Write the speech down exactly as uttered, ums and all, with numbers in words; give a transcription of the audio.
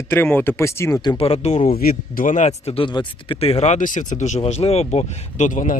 Підтримувати постійну температуру від дванадцяти до двадцяти п'яти градусів. Це дуже важливо, бо до дванадцяти.